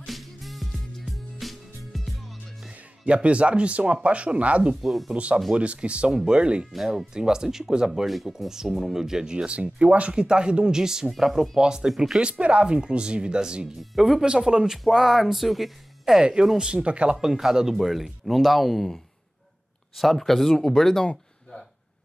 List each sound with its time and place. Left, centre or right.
0.0 s music: centre
3.1 s speech: right
4.8 s speech: centre
5.1 s speech: right
13.7 s speech: centre
14.2 s speech: centre
16.2 s speech: centre
17.3 s speech: centre
20.0 s speech: centre